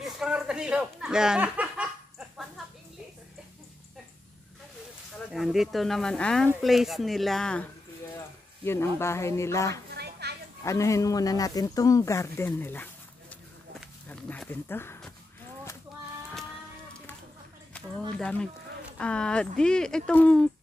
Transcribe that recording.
Yan. Yan, dito naman ang place nila. Yun ang bahay nila. Anuhin muna natin tong garden nila. Grab natin to. Oh, daming. Di itong.